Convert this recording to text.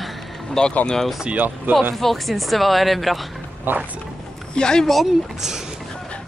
Da kan jeg jo si at Håper folk syns det var bra. At jeg vant!